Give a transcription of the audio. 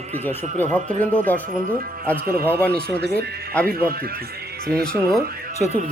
কি জয়। সুপ্রিয় ভক্তবৃন্দ, দর্শক বন্ধু, আজকে হলো ভগবান নৃসিংহদেবের আবির্ভাব তিথি, শ্রী নৃসিংহ চতুর্দশী।